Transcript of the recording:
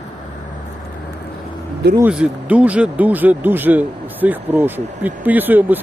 Друзі, дуже-дуже-дуже всіх прошу. Підписуємось.